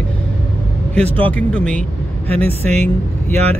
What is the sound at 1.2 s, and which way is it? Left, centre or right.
Speech, centre.